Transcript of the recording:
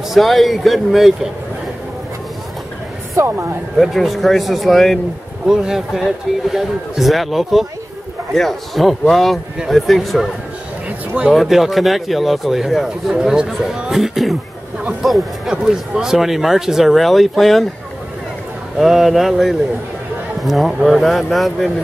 Sorry you couldn't make it. So am I. Veterans Crisis Line. We'll have to have tea together. Is that local? Yes. Oh. Well, I think so. They'll connect you locally. Yes, I hope so. Oh, that was fun. So any marches or rally planned? Not lately. No. We're not in the